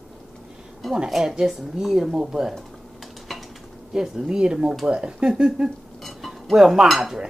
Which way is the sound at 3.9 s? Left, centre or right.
Centre.